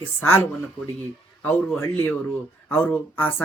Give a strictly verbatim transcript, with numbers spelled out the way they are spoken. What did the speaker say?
ಸಾಲವನ್ನು ಕೊಡಿ. ಅವರು ಹಳ್ಳಿಯವರು, ಅವರು ಆ.